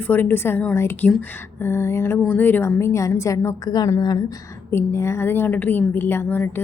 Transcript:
24x7 ഓണായിരിക്കും. ഞങ്ങൾ മൂന്ന് പേരും, അമ്മയും ഞാനും ചേട്ടനും ഒക്കെ കാണുന്നതാണ്. പിന്നെ അത് ഞങ്ങളുടെ ഡ്രീം വില്ല എന്ന് പറഞ്ഞിട്ട്.